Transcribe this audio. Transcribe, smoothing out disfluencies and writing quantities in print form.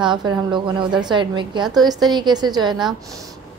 फिर हम लोगों ने उधर साइड में किया। तो इस तरीके से जो है ना।